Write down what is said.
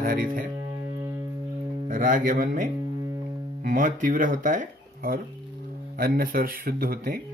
आधारित है। राग यमन में म तीव्र होता है और अन्य स्वर शुद्ध होते हैं।